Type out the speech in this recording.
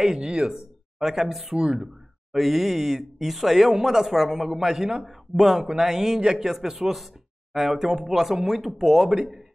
10 dias. Olha que absurdo. E isso aí é uma das formas. Imagina o banco na Índia, que as pessoas têm uma população muito pobre.